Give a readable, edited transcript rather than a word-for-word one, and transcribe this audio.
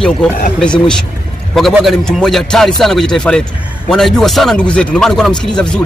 Huko Mbezi mwisho. Bwaga Bwaga ni mtu mmoja hatari sana kwenye taifa letu. Wanaibiwa sana ndugu zetu, ndio maana nilikuwa namsikiliza vizuri.